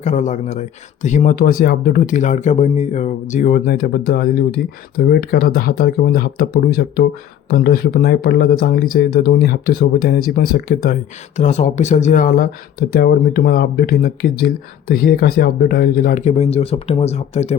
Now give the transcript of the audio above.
करावं लागणार आहे. तर ही महत्त्वाची अपडेट होती लाडक्या बहिणी जी योजना आहे त्याबद्दल आलेली होती. तर वेट करा, 10 तारखेमध्ये हप्ता पडू शकतो. 1500 रुपये नाही पडला तर चांगलीच आहे, जर दोन्ही हप्ते सोबत येण्याची पण शक्यता आहे. तर असं ऑफिशियल जे आला तर त्यावर मी तुम्हाला अपडेट ही नक्कीच देईल. तर ही एक अशी अपडेट आहे जी लाडकी बहीण जो सप्टेंबरचा हप्ता आहे त्या.